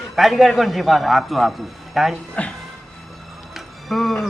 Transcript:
કારીગર કોણ છે પાછા? સાચું સાચું. તાણી.